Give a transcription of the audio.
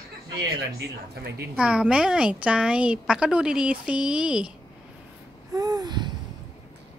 นี่ไงรันดิ้นเหรอทำไมดิ้น ป่าแม่หายใจป้าก็ดูดีๆสิ